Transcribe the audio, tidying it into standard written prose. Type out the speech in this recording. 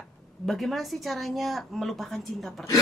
Bagaimana sih caranya melupakan cinta pertama?